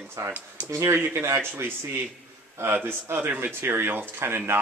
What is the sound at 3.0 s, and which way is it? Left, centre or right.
Speech, right.